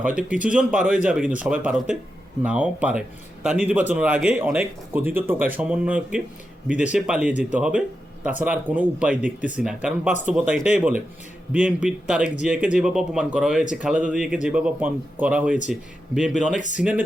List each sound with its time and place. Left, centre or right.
0.0 s speech: centre
16.6 s speech: left